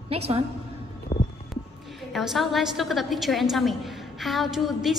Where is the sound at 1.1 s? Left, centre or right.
Centre.